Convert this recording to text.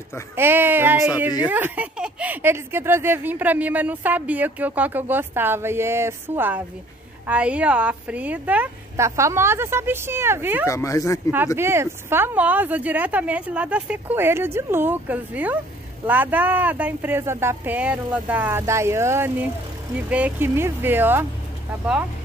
Tá? É, aí, viu? Eles queriam trazer vinho pra mim, mas não sabia qual que eu gostava. E é suave. Aí, ó, a Frida tá famosa essa bichinha, viu? Fica mais ainda. Famosa, diretamente lá da Secoelho de Lucas, viu? Lá da empresa da Pérola, da Daiane. E veio aqui me ver, ó. Tá bom?